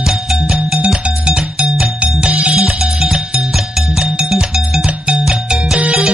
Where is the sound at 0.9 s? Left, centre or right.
Right.